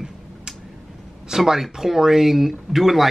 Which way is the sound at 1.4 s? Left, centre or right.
Centre.